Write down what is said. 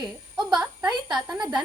ಒಬ್ಬ ರೈತ ತನ್ನ ದನ.